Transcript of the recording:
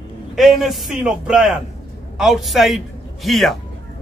Any sin of Brian outside here.